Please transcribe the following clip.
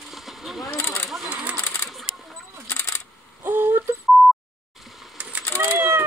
Oh, what the f?